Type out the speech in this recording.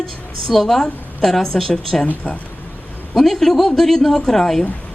Слова Тараса Шевченка. У них любов до рідного краю.